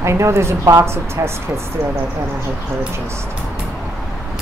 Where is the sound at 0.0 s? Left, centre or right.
Right.